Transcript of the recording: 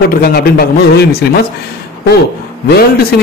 போட்டிருக்காங்க அப்படின்னு பார்க்கும்போது ரோஹிணி சினிமாஸ். ஓ, வேர்ல்டு.